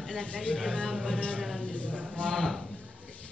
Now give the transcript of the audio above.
La calle que va a parar al. Ah.